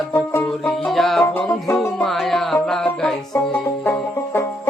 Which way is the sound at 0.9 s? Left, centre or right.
Centre.